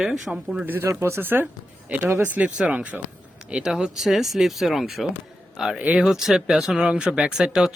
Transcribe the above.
সম্পূর্ণ ডিজিটাল প্রসেসে। এটা হবে স্লিভসের অংশ, এটা হচ্ছে স্লিভসের অংশ, আর এই হচ্ছে পেছনের অংশ, ব্যাক সাইডটা।